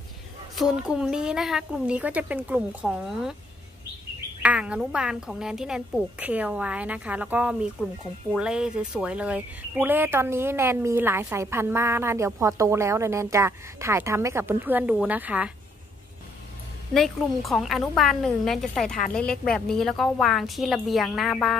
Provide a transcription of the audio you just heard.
ส่วนกลุ่มนี้นะคะ กลุ่มนี้ก็จะเป็นกลุ่มของ อ่างอนุบาลของแนนที่แนนปลูกเคลไว้นะคะ แล้วก็มีกลุ่มของปูเล่สวยๆเลย ปูเล่ตอนนี้แนนมีหลายสายพันธุ์มากนะคะ เดี๋ยวพอโตแล้วเดี๋ยวแนนจะถ่ายทำให้กับเพื่อนๆดูนะคะ ในกลุ่มของอนุบาลหนึ่งแนนจะใส่ฐานเล็กๆแบบนี้ แล้วก็วางที่ระเบียงหน้าบ้าน